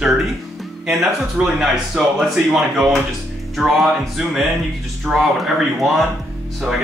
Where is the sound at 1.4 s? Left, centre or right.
Centre.